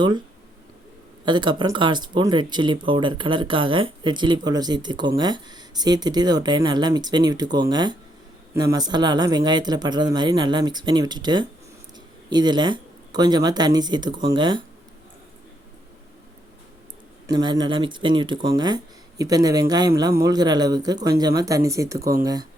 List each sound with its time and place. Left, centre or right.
1.2 s speech: centre
17.2 s speech: centre